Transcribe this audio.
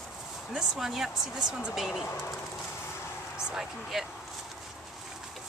And this one, yep, see, this one's a baby. So I can get